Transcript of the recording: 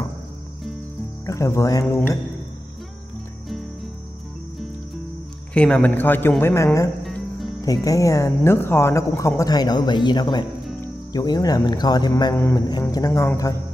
Rất là vừa ăn luôn á. Khi mà mình kho chung với măng á thì cái nước kho nó cũng không có thay đổi vị gì đâu các bạn. Chủ yếu là mình kho thêm măng mình ăn cho nó ngon thôi.